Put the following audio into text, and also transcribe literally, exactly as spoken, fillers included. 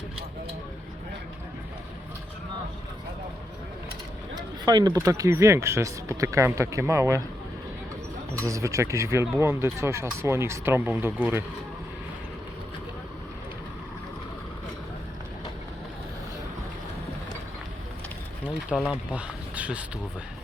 Fajny, bo taki większy. Spotykałem takie małe. Zazwyczaj jakieś wielbłądy, coś, a słonik z trąbą do góry. No i ta lampa trzy stówy.